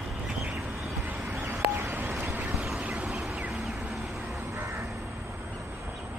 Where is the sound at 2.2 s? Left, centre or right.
Right.